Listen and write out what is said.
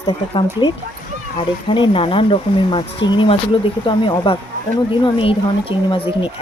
দেখা কমপ্লিট। আর এখানে নানান রকমের মাছ, চিংড়ি মাছগুলো দেখে তো আমি অবাক, কোনো দিনও আমি এই ধরনের চিংড়ি মাছ দেখিনি।